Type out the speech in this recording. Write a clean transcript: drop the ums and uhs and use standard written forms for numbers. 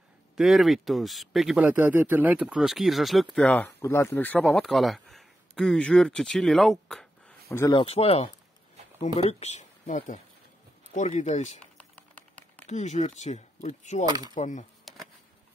Tervitus! Pekipõletaja teeb teile, näitab, kuidas kiiršašlõkk teha, kui te lähete näiteks rabamatkale. Küüsvürts ja tšillilauk on selle jaoks vaja. Number 1, näete, korgitäis küüsvürtsi võib suvaliselt panna.